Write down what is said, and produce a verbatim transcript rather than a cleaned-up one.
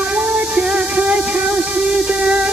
我这颗潮湿的。